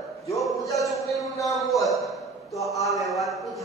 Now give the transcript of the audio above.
જો પૂજા છોકરીનું નામ હોત તો આ વ્યવહાર.